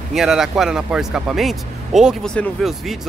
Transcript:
em Araraquara na Power Escapamentos, ou que você não vê os vídeos.